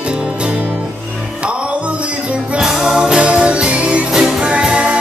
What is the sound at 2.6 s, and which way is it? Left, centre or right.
Music, centre.